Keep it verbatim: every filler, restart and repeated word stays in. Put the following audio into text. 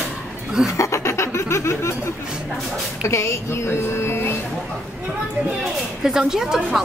Okay, you... Because don't you have to qualify?